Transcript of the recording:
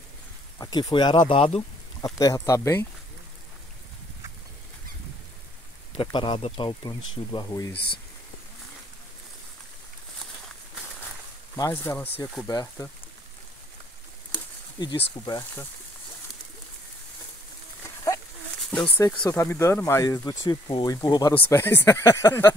Aqui foi aradado, a terra está bem preparada para o plantio do arroz. Mais melancia coberta e descoberta. Eu sei que o senhor tá me dando, mas do tipo, empurrou para os pés.